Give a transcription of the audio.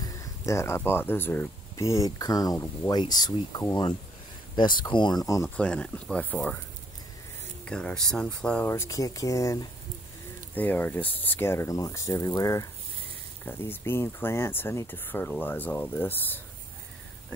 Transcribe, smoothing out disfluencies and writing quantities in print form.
That I bought. Those are big kerneled white sweet corn. Best corn on the planet by far. Got our sunflowers kicking. They are just scattered amongst everywhere. Got these bean plants. I need to fertilize all this.